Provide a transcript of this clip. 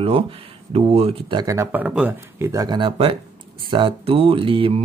42. Kita akan dapat apa? Kita akan dapat 1, 5.